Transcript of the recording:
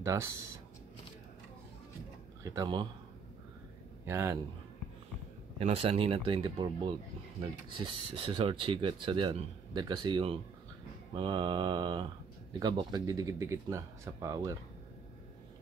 Dust. Kita mo? Yan. Yan ang sanhi ng 24 volt. Nag-short circuit sa diyan. Dahil kasi yung mga likabok nagdidikit-dikit na sa power.